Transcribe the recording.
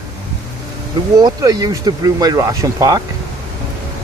The water I used to brew my ration pack.